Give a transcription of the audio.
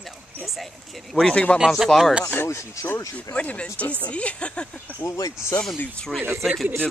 No, yes, I am kidding. What do you think about Mom's flowers? Not in Ocean Shores you Wait a minute, DC? Well, wait, 73. I think it did.